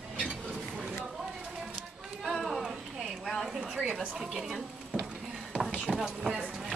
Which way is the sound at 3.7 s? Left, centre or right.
Centre.